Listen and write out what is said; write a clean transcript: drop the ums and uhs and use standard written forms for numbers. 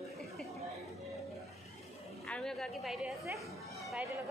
আৰু এগৰাকী বাইদেউ আছে, বাইদেউৰ লগত।